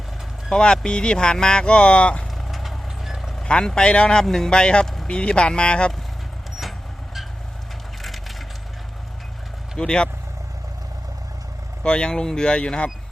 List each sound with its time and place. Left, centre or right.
0.5 s speech: centre
2.5 s vehicle: centre
3.3 s speech: centre
6.6 s vehicle: centre
8.0 s splinter: centre
9.7 s speech: centre
11.8 s speech: centre